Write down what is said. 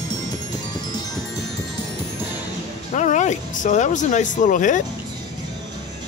All right, so that was a nice little hit.